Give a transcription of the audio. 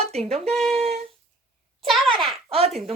딩동댕. 잡아라. 딩동.